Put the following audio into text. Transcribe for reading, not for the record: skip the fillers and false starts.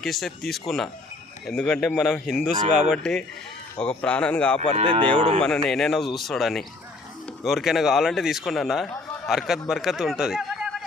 ఇస్తే తీసుకున్నా, ఎందుకంటే మనం హిందూస్ కాబట్టి ఒక ప్రాణాన్ని కాపాడితే దేవుడు మనల్ని ఏనైనా చూస్తాడని. ఎవరికైనా కావాలంటే తీసుకోండి అన్న, హర్కత్ బర్కత్ ఉంటుంది.